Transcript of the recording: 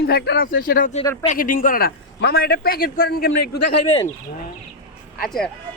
Factor আছে, সেটা হচ্ছে এটার প্যাকেটিং করাটা। মামা, এটা প্যাকেট করেন কেমনে একটু দেখাইবেন? আচ্ছা।